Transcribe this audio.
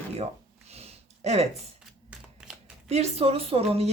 Diyor. Evet. Bir soru sorun.